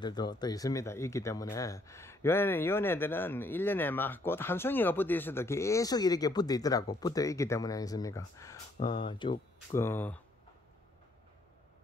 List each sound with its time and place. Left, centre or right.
0.0 s speech: centre